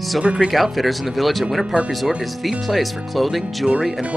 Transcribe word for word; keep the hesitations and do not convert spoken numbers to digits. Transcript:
Silver Creek Outfitters in the Village at Winter Park Resort is the place for clothing, jewelry, and